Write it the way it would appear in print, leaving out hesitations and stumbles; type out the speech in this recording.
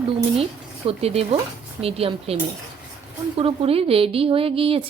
2 minute হতে দেব medium ফ্লেমে। এখন পুরোপুরি রেডি হয়ে গিয়েছে।